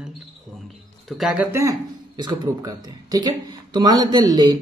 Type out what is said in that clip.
होंगे। तो क्या करते हैं, इसको प्रूव करते हैं, ठीक है। तो मान लेते हैं